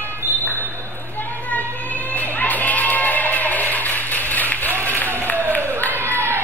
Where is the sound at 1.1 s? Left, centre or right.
Left.